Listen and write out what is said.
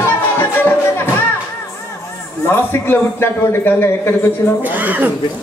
నాసిక్లో పుట్టినటువంటి గంగ ఎక్కడికి వచ్చినా?